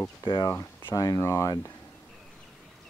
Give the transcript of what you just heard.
Booked our train ride.